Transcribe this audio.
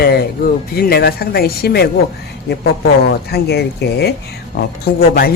그 비린내가 상당히 심하고 이게 뻣뻣한 게 이렇게 북어.